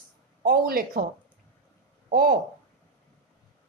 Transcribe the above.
ଔ ଲେଖ, ଓ।